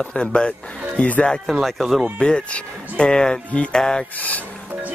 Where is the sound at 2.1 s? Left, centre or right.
Centre.